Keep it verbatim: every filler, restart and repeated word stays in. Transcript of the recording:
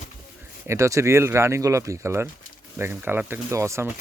এটা হচ্ছে রিয়েল রানি গোলাপি কালার। দেখেন কালারটা কিন্তু অসাম।